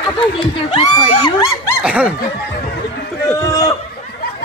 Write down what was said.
Ako interpret for you.